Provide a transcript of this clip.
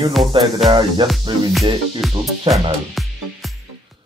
ನೀವು ನೋಡ್ತಾ ಇದ್ದೀರಾ S Praveen J YouTube channel.